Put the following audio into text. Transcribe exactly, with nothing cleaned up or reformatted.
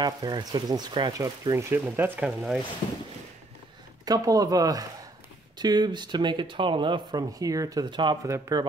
There so it doesn't scratch up during shipment. That's kind of nice. A couple of uh, tubes to make it tall enough from here to the top for that parabolic.